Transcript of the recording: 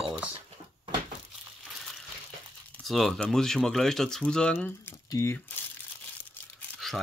Aus. So, dann muss ich schon mal gleich dazu sagen, die Scheibe.